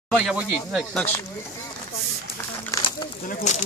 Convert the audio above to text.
Πάει από εκεί. Εντάξει.